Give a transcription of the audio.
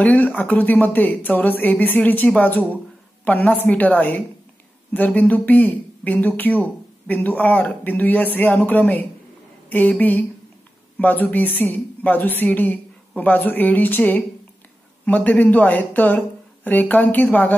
वरील आकृतीमध्ये चौरस ABCD ची बाजू 50 मीटर आहे. जर बिंदू P, बिंदू Q, बिंदू R, बिंदू S हे अनुक्रमे AB, बाजू BC, बाजू CD व बाजू AD चे मध्यबिंदू आहेत, तर रेखांकित भागात.